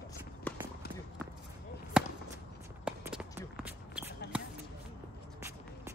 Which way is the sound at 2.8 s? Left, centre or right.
Centre.